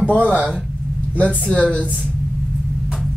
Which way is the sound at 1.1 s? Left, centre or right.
Left.